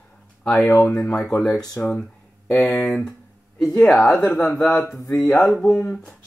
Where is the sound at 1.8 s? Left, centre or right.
Left.